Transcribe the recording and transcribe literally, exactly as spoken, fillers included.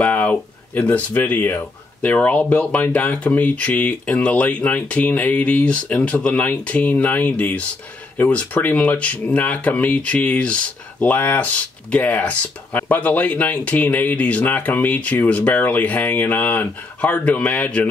About in this video. They were all built by Nakamichi in the late nineteen eighties into the nineteen nineties. It was pretty much Nakamichi's last gasp. By the late nineteen eighties, Nakamichi was barely hanging on. Hard to imagine.